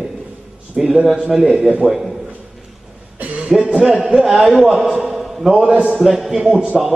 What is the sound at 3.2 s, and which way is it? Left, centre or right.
Music, right.